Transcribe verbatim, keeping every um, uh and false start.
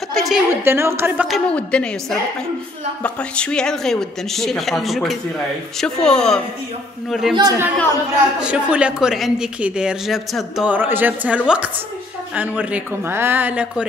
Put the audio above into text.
حطيتيه يودن وقريب باقي ما ودن يسرا، باقي باقي واحد شوية عاد غيودن. شتي الحال. شوفوا نوريهم، شوفوا la cour عندي كي داير، جابتها الدور، جابتها الوقت. غنوريكم ها la cour.